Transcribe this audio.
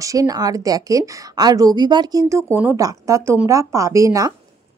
বসেন আর দেখেন। আর রবিবার কিন্তু কোনো ডাক্তার তোমরা পাবে না।